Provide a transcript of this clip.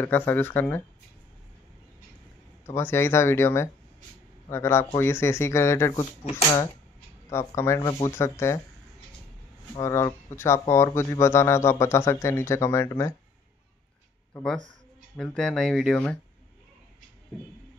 का सर्विस करने। तो बस यही था वीडियो में। अगर आपको इस एसी के रिलेटेड कुछ पूछना है तो आप कमेंट में पूछ सकते हैं, और कुछ आपको और कुछ भी बताना है तो आप बता सकते हैं नीचे कमेंट में। तो बस मिलते हैं नई वीडियो में।